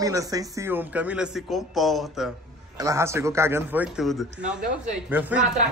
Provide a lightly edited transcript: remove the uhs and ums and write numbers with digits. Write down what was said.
Camila, sem ciúme. Camila, se comporta. Ela já chegou cagando, foi tudo. Não deu jeito. Meu filho.